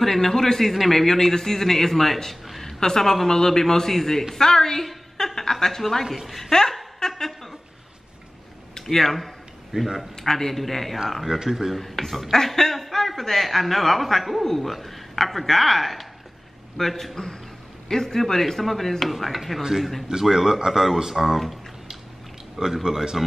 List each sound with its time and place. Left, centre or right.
0.0 s a man's voice: centre
4.4 s a man's voice: centre
6.0 s speech: centre
7.0 s a sound: centre
8.8 s a man's voice: centre
9.7 s speech: right
10.2 s a man's voice: centre
11.3 s speech: centre
11.7 s a man's voice: centre
20.1 s speech: centre
22.8 s speech: centre